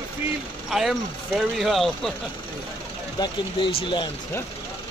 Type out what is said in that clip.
I am very well. Back in Daisyland. Huh?